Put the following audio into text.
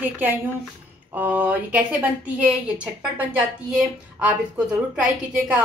लेके आई हूँ और ये कैसे बनती है, ये झटपट बन जाती है। आप इसको ज़रूर ट्राई कीजिएगा।